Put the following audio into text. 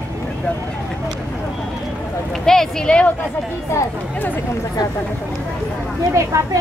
Ve, si le dejo casaquitas. Yo no sé cómo sacar la tarjeta. Lleve papel.